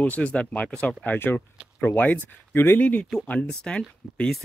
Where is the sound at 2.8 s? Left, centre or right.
Centre.